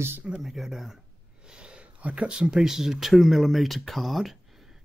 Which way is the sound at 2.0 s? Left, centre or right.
Right.